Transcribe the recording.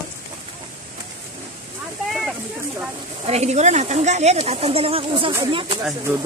Ay, hindi ko na natanggal. Yan, natatanggal lang ako sa kanya. Ay,